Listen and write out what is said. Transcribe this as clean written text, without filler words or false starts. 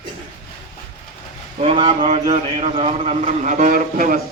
ఓమాభో జ్యోతిరసోమృతం బ్రహ్మభూర్భువః.